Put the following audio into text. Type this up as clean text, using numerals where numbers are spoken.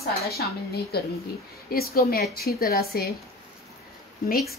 मसाला शामिल नहीं करूँगी। इसको मैं अच्छी तरह से मिक्स।